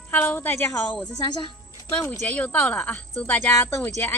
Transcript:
Hello，大家好，我是珊珊。端午节又到了啊，祝大家端午节安。